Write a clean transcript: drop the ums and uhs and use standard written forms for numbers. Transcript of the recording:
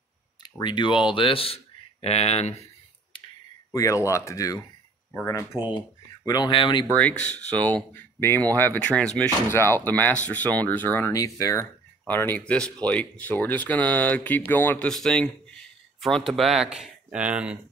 Redo all this, and we got a lot to do. We're gonna pull, we don't have any brakes, so Beam will have the transmissions out. The master cylinders are underneath there, underneath this plate. So we're just gonna keep going at this thing front to back and